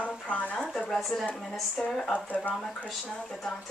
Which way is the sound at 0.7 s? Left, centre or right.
Centre.